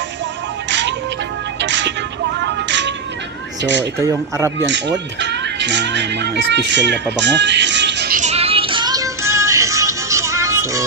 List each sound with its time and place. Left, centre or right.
0.7 s music: right
4.0 s speech: centre
4.6 s speech: right
8.2 s music: right